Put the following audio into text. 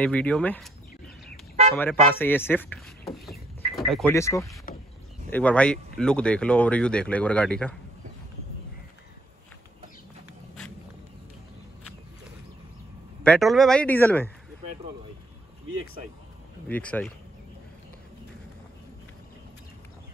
Video में हमारे पास है ये स्विफ्ट। भाई खोलिए इसको एक बार, भाई लुक देख लो, ओवरव्यू देख लो एक बार गाड़ी का। पेट्रोल में भाई, डीजल में? ये पेट्रोल भाई, VXI। VXI।